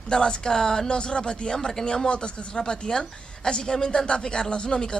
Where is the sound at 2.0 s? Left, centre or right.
Centre.